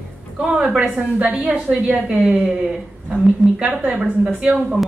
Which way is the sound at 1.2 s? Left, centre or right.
Right.